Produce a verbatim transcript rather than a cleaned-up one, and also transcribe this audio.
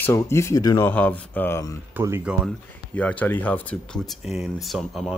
So if you do not have um, Polygon, you actually have to put in some amount.